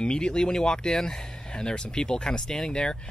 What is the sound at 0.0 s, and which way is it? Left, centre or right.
Speech, left.